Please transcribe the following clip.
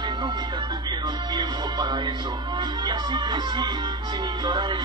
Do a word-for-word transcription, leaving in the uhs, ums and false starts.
Que nunca tuvieron tiempo para eso. Y así crecí sin ignorar el